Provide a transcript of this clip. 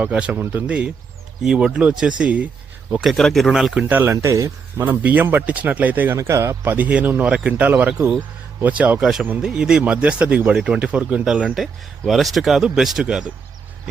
అవకాశం ఉంటుంది. ఈ వడ్లు వచ్చేసి ఒక ఎకరాకి 24 క్వింటాలు అంటే మనం బియ్యం పట్టించినట్లయితే కనుక 15.5 క్వింటాల వరకు వచ్చే అవకాశం ఉంది. ఇది మధ్యస్థ దిగుబడి. 24 క్వింటాల్ అంటే వరస్ట్ కాదు, బెస్ట్ కాదు.